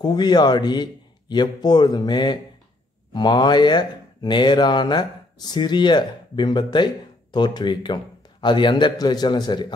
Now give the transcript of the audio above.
குவியாடி எப்பொழுதுமே மாய நேரான சிறிய பிம்பத்தை தோற்றுவிக்கும். அது எந்த இடத்துல வச்சாலும் சரி.